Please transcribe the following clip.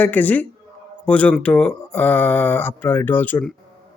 KG পর্যন্ত আপনার ডলচুন।